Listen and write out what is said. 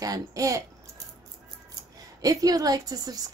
On it. If you would like to subscribe.